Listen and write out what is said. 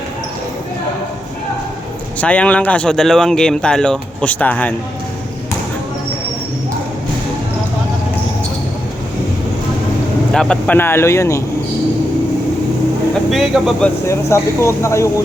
Sayang lang kaso, dalawang game talo, pustahan. Dapat panalo yun eh. Nagbigay ka ba, sir? Sabi ko, wag na kayo.